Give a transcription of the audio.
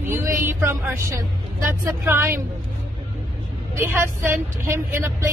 UAE from Arshad. That's a crime. They have sent him in a plane.